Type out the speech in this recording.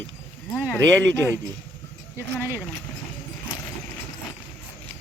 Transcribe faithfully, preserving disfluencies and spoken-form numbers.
Reality आहे ती. तेच म्हणाले मग.